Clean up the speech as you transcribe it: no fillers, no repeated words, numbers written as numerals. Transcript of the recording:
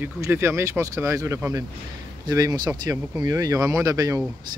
Du coup, je l'ai fermé, je pense que ça va résoudre le problème. Les abeilles vont sortir beaucoup mieux, il y aura moins d'abeilles en haut. C'est